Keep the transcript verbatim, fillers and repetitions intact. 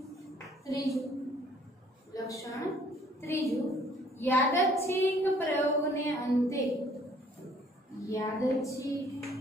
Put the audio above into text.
ત્રીજું લક્ષણ ત્રીજું, યાદચ્છિક પ્રયોગને અંતે, યાદચ્છિક.